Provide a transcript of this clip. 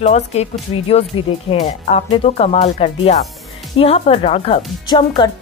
Loss के कुछ videos भी देखे हैं, आपने तो कमाल कर दिया। यहाँ पर राघव जमकर।